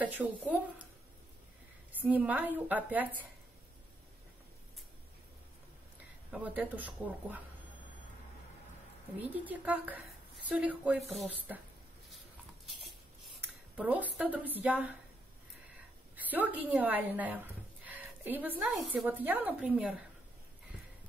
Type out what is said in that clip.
Чулком снимаю опять вот эту шкурку. Видите, как все легко и просто. Просто, друзья, все гениальное. И вы знаете, вот я, например,